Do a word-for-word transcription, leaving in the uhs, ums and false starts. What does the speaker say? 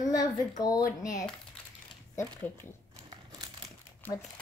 Love the goldness. So pretty. What's